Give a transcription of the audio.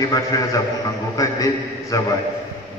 बाथ्राया जाफुंनांगौखाय बे जाबाय।